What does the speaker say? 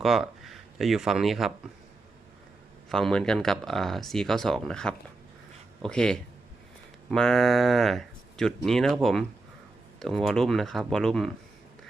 ก็จะอยู่ฝั่งนี้ครับ ฝั่งเหมือนกันกับC92 นะครับ โอเค มาจุดนี้นะครับผม ตรง volume นะครับ volume.